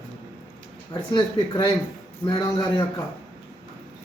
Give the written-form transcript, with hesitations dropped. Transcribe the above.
Additional SP crime madam గారి యొక్క.